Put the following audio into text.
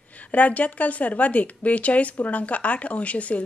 राज्यात काल सर्वाधिक 42.8 अंश.